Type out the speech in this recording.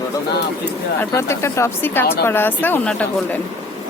আর প্রত্যেকটা টপসই কাজ করা আছে, ওড়নাটা গোল্ডেন।